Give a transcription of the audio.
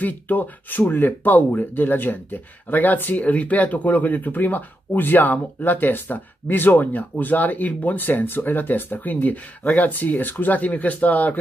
Sulle paure della gente. Ragazzi, ripeto quello che ho detto prima, usiamo la testa, bisogna usare il buon senso e la testa. Quindi ragazzi, scusatemi questa